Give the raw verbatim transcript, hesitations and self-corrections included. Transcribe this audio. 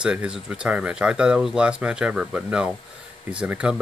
It, his retirement match. I thought that was the last match ever, but no. He's gonna come